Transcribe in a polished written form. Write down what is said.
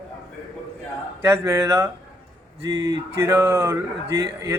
त्याच वेळेला जी चिर जी.